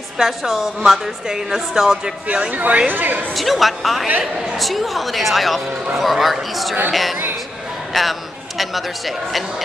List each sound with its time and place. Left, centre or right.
0.2 s a woman's voice: centre
2.5 s a woman's voice: right
3.3 s a man's voice: centre